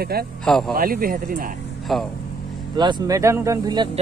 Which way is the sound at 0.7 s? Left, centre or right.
Right.